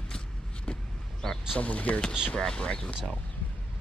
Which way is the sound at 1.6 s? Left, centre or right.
Left.